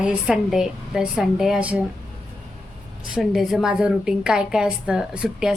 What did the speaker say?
आहे संडे, तर संडे असे संडेचं माझं रुटीन काय काय असतं, सुट्टी.